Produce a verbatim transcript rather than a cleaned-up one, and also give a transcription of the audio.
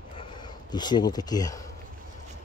И все они такие.